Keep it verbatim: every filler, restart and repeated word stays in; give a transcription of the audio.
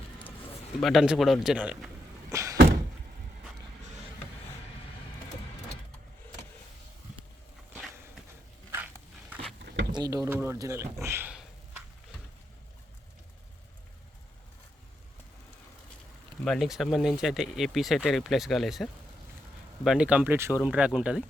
Buttons కూడా original. ఈ door కూడా ఒరిజినల్. బండికి సంబంధించి అయితే ఏ పీస్ అయితే రీప్లేస్ కాలేదు సార్. బండి complete showroom track ఉంటుంది.